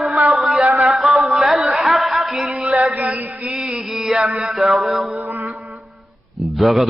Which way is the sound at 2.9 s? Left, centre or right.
Right.